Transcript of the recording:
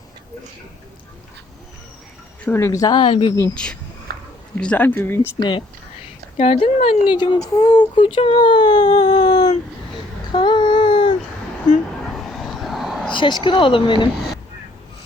Şöyle güzel bir vinç. Güzel bir vinç ne? Gördün mü anneciğim? Bu kocaman. Kaan. Şaşkın oğlum benim.